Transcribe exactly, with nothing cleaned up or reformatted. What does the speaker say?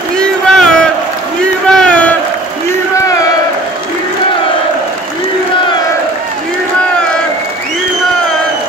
New man, new man, new man, new man, new man, new man, new man.